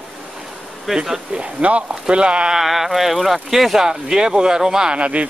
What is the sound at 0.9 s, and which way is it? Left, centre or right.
Speech, centre.